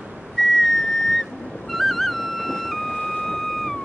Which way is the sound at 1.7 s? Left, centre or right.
Centre.